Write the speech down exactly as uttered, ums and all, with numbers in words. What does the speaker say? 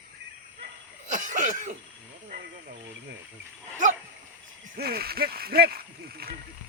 ഇങ്ങോട്ട് നോക്കിക്കൊണ്ടാ ഓടുന്നേ.